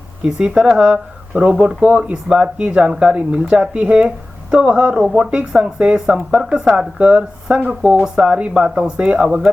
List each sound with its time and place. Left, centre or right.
0.2 s speech: centre